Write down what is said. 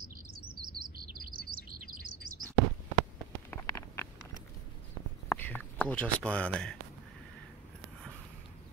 結構ジャスパーやね。